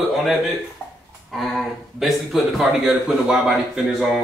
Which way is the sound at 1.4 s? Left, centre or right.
Centre.